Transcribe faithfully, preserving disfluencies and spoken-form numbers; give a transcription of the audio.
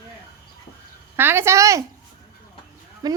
หาได้ซะเฮ้ย